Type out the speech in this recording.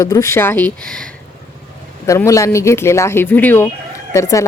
दृश्य आहे. तर मुलांनी घेतलेला आहे व्हिडिओ. तर चला.